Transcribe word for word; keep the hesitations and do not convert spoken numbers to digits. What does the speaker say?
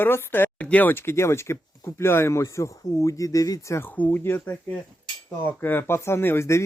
Росте. Дівочки, дівочки, купляємо ось худі, дивіться, худі таке. Так, е, пацани, ось дивіться.